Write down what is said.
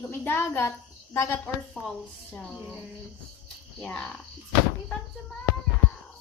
May dagat. Dagat or falls. So, Yes. Yeah. It's gonna be fun tomorrow.